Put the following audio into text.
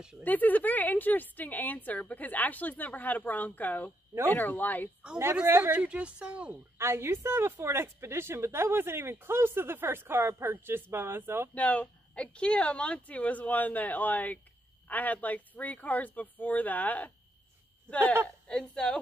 This is a very interesting answer because Ashley's never had a Bronco in her life. Oh, never what is ever. That you just sold? I used to have a Ford Expedition, but that wasn't even close to the first car I purchased by myself. No, a Kia Amanti was one that like I had like 3 cars before that. And so.